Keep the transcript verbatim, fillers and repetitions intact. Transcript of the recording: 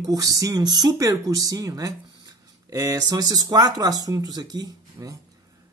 Cursinho, um super cursinho, né? É, são esses quatro assuntos aqui, né?